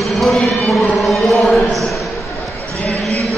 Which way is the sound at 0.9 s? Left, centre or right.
Centre.